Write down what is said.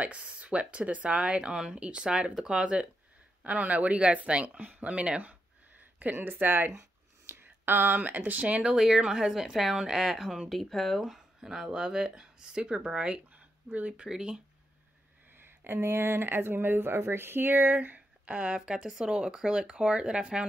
Like swept to the side on each side of the closet. I don't know. What do you guys think? Let me know. Couldn't decide. And the chandelier my husband found at Home Depot, and I love it. Super bright, really pretty. And then as we move over here, I've got this little acrylic cart that I found.